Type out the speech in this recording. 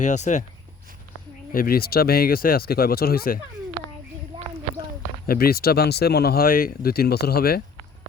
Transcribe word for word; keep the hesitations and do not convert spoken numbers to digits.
আছে। এই ব্রিজটা ভেঙে গেছে আজকে কয় বছর হয়েছে? এই ব্রিজটা ভাঙছে মনে হয় দুই তিন বছর হবে।